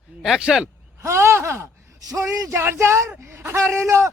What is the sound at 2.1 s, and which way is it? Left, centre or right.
Speech, right.